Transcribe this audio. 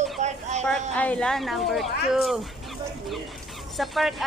Park Island number 2. Sa Park